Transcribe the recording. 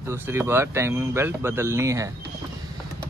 दूसरी बार timing belt बदलनी है।